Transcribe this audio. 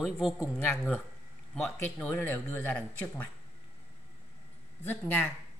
Vô cùng ngang ngược, mọi kết nối nó đều đưa ra đằng trước mặt, rất ngang.